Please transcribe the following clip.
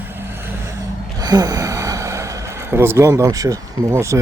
Rozglądam się, bo może